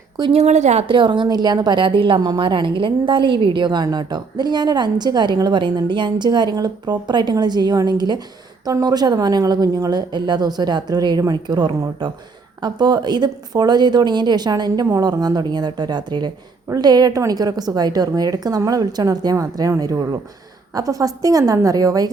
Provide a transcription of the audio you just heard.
കുഞ്ഞുങ്ങൾ രാത്രി ഉറങ്ങുന്നില്ല എന്ന് പരാതിയുള്ള അമ്മമാരാണെങ്കിൽ എന്തായാലും ഈ വീഡിയോ കാണണം കേട്ടോ. ഇതിൽ ഞാനൊരു 5 കാര്യങ്ങൾ പറയുന്നുണ്ട്. ഈ 5 കാര്യങ്ങൾ പ്രോപ്പറായിട്ട് നിങ്ങൾ ചെയ്യുവാണെങ്കിൽ 90% നിങ്ങൾ കുഞ്ഞുങ്ങൾ എല്ലാ ദിവസവും രാത്രി ഒരു 7 മണിക്കൂർ ഉറങ്ങും കേട്ടോ. അപ്പോൾ ഇത് ഫോളോ ചെയ്ത് തുടങ്ങിയതിന് ശേഷമാണ് എന്റെ മോൾ ഉറങ്ങാൻ തുടങ്ങിയത് കേട്ടോ. രാത്രിയിൽ അവളുടെ 7-8 മണിക്കൂറൊക്കെ സുഖമായിട്ട് ഉറങ്ങും. ഇടയ്ക്ക് നമ്മളെ വിളിച്ചുണർത്തിയാൽ മാത്രമേ ഉണരുള്ളൂ. അപ്പോൾ ഫസ്റ്റ് തിങ് എന്താണെന്നറിയോ?